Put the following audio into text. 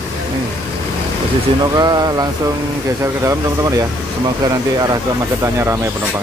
Nih, posisi Noka langsung geser ke dalam teman-teman ya. Semoga nanti arah ke Magetannya ramai penumpang.